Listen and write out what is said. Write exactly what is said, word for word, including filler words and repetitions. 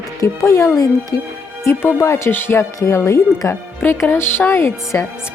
По ялинки і побачиш, як ялинка прикрашається.